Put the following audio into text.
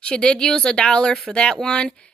She did use $1 for that one.